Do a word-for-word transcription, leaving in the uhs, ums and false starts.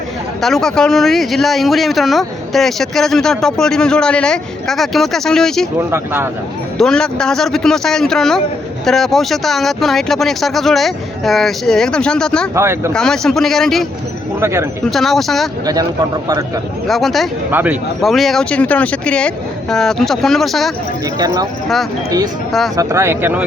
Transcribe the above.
तालुका कळमनुरी, जिल्हा हिंगोली आहे मित्रांनो. तर शेतकऱ्याचं मित्रांनो टॉप क्वालिटीमध्ये जोड आलेला आहे. काका, किंमत काय सांगली व्हायची? दोन लाख दहा हजार. दोन लाख दहा हजार रुपये किंमत सांगायला मित्रांनो. तर पाहू शकता, अंगात पण हाईटला पण एकसारखा जोड आहे. अं, श- एकदम शांतात ना? हो, एकदम. कामाची संपूर्ण गॅरंटी? पूर्ण गॅरंटी. तुमचं नाव सांगा. गजानन पांडुरंग पारटकर. गाव कोणतं आहे? बाबळी. बावळी या गावचे मित्रांनो शेतकरी आहेत. अं, तुमचा फोन नंबर सांगा. एक्क्याण्णव हा. तीस हा. सतरा एक्क्याण्णव.